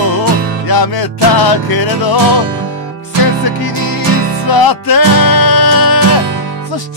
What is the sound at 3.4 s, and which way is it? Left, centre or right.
Music, left.